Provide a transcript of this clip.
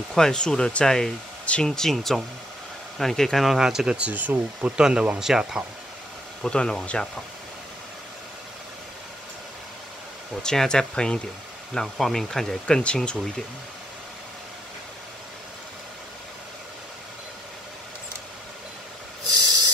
快速的在清净中，那你可以看到它这个指数不断的往下跑，不断的往下跑。我现在再喷一点，让画面看起来更清楚一点。